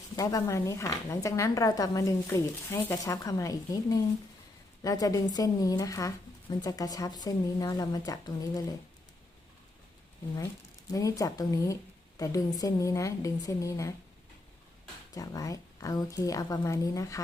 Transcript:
ได้ประมาณนี้ค่ะ หลังจากนั้นเราจะมาดึงกลีบให้กระชับเข้ามาอีกนิดนึง เราจะดึงเส้นนี้นะคะ มันจะกระชับเส้นนี้เนาะ เรามาจับตรงนี้ไปเลย เห็นไหม ไม่ได้จับตรงนี้ แต่ดึงเส้นนี้นะ ดึงเส้นนี้นะ จับไว้ เอาโอเค เอาประมาณนี้นะคะ